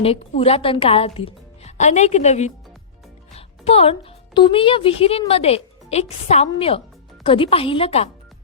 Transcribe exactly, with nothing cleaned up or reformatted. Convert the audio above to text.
अनेक पुरातन काळातील, अनेक नवीन. पण तुम्ही या विहिरींमध्ये एक साम्य कधी पाहिलं का?